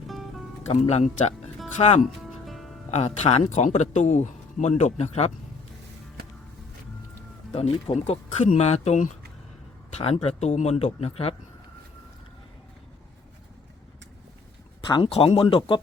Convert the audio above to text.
กำลังจะข้าม ฐานของประตูมณฑปนะครับ ตอนนี้ผมก็ขึ้นมาตรง ฐานประตูมณฑปนะครับ ผังของมณฑปก็